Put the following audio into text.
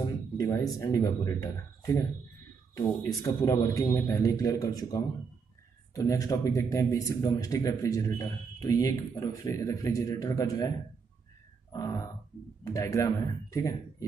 Device and evaporator. ठीक है, तो इसका पूरा वर्किंग मैं पहले ही क्लियर कर चुका हूँ। तो नेक्स्ट टॉपिक देखते हैं, basic domestic refrigerator. तो ये एक रेफ्रिजरेटर का जो है डायग्राम है, ठीक है।